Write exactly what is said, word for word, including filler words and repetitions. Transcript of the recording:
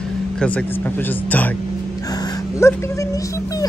Because like this pencil just died. Look, these in.